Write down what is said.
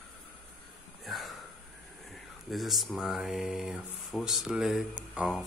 Yeah, this is my fuselage of.